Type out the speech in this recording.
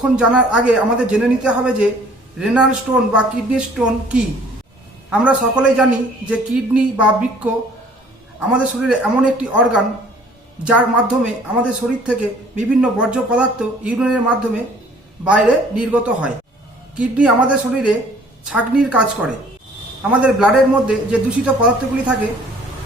এখন জানার আগে আমাদের জেনে নিতে হবে যে রেনাল স্টোন বা কিডনি স্টোন কি। আমরা সকলেই জানি যে কিডনি বা বৃক্ক আমাদের শরীরে এমন একটি অর্গান, যার মাধ্যমে আমাদের শরীর থেকে বিভিন্ন বর্জ্য পদার্থ ইউরিনের মাধ্যমে বাইরে নির্গত হয়। কিডনি আমাদের শরীরে ছাঁকনির কাজ করে। আমাদের ব্লাডের মধ্যে যে দূষিত পদার্থগুলি থাকে।